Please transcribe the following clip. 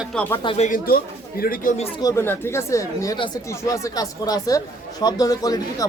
একটা অফার থাকবে কিন্তু, ভিডিওটি কেউ মিস করবে না, ঠিক আছে? নেট আছে, টিস্যু আছে, কাজ করা আছে, সব ধরনের কোয়ালিটির।